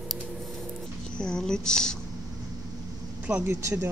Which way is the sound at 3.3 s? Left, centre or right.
Centre.